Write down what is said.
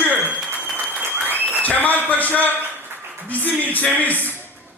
Kemalpaşa bizim ilçemiz.